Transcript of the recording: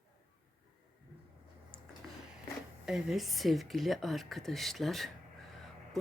Evet sevgili arkadaşlar.